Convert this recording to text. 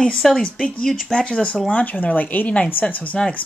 They sell these big, huge batches of cilantro, and they're like 89 cents, so it's not expensive.